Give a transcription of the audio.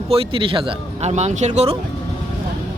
35,000। আর মাংসের গরু?